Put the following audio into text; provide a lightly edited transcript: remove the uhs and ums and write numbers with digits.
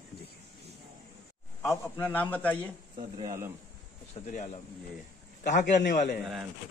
जी। आप अपना नाम बताइए। सदर आलम। सदर आलम जी। कहाँ के रहने वाले हैं? नारायणपुर।